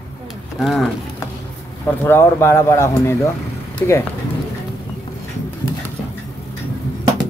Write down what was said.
हाँ, और थोड़ा और बड़ा बड़ा होने दो, ठीक है।